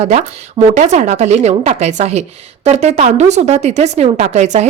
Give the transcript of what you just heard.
एखाद्या मोठ्या झाडाखाली नेऊन टाकायचं आहे. तर ते तांदूळ सुद्धा तिथेच नेऊन टाकायचं आहे.